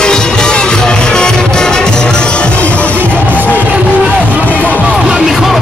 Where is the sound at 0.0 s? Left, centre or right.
Centre.